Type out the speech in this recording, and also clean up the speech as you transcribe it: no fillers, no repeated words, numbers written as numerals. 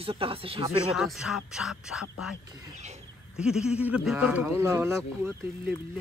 আছে সাপের মতো। সাপ সাপ সাপ ভাই, দেখি দেখি দেখি, বের করো তো। OLA OLA কুয়াতে।